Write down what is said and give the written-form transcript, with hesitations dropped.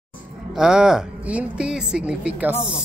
Ah, Inti significa.